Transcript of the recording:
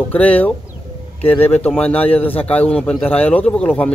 Creo que debe tomar nadie de sacar uno para enterrar al otro porque los familiares.